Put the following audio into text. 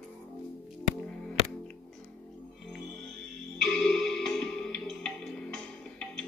(no speech)